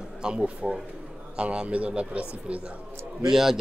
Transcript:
An b'o fɔ an ka maison de la presse président n'i y'a.